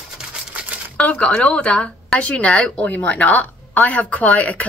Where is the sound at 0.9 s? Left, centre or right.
Left.